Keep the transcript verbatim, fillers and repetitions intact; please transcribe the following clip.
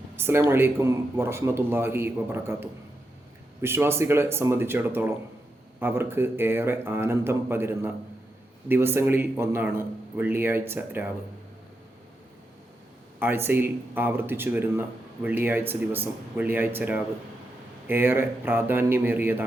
അസ്സലാമു അലൈക്കും വറഹ്മത്തുള്ളാഹി വബറകാതുഹു. വിശ്വാസികളെ സംബന്ധിച്ചിടത്തോളം അവർക്ക് ഏറെ ആനന്ദം പകരുന്ന ദിവസങ്ങളിൽ ഒന്നാണ് വെള്ളിയാഴ്ച രാവ്. ആഴ്ചയിൽ ആവർത്തിച്ചു വരുന്ന വെള്ളിയാഴ്ച ദിവസം, വെള്ളിയാഴ്ച രാവ് ഏറെ പ്രാധാന്യമേറിയതാണ്.